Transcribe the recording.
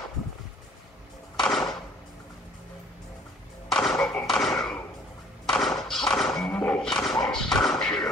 Double kill. Multi-monster kill.